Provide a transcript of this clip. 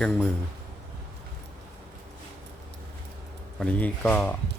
รื่องมือ วันนี้ก็